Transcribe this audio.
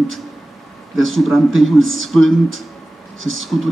Deasupra în teiul sfânt se scutură.